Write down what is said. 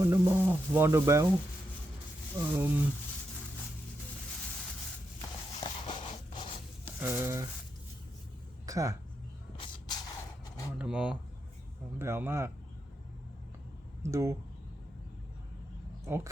วอนเดอมอร์วอนเดอร์เบล เออ ค่ะ วอนเดอมอร์ แบลมาก ดู โอเค